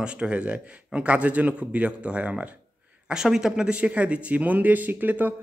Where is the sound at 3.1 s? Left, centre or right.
Centre.